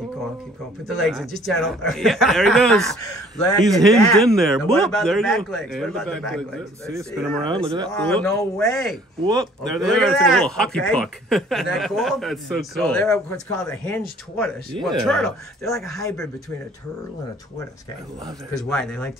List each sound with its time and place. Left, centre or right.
0.8 s a man's voice: centre
3.6 s speech: centre
3.9 s a man's voice: centre
7.4 s speech: centre
8.0 s a man's voice: centre
9.2 s speech: centre
9.6 s a man's voice: centre
18.5 s a man's voice: centre